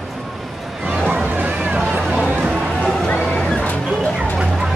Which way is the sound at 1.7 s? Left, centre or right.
Right.